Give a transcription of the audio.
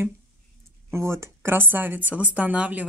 Вот, красавица, восстанавливает.